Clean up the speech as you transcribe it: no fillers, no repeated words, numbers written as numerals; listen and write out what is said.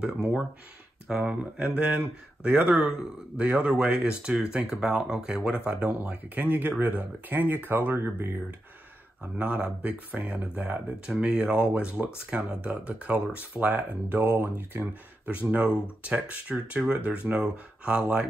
Bit more. And then the other way is to think about, okay, what if I don't like it? Can you get rid of it? Can you color your beard? I'm not a big fan of that. To me, it always looks kind of the color's flat and dull, and there's no texture to it. There's no highlight.